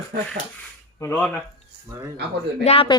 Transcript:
มันร้อนนะ ไม่ เอาคนอื่นไป ย่าเป็น